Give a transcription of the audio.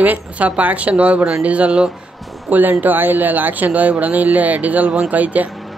ಸ್ವಲ್ಪ ಆ್ಯಕ್ಷನ್ ಹೋಗ್ಬಿಡೋಣ, diesel coolant oil ಎಲ್ಲ ಆ್ಯಕ್ಷನ್ ಹೋಗ್ಬಿಡೋಣ. ಇಲ್ಲೇ ಡೀಸೆಲ್ ಬಂಕ್ ಐತೆ.